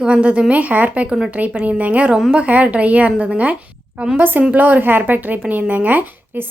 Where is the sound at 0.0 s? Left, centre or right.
Centre.